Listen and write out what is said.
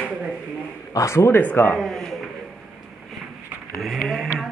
ですね。あ、そうですか。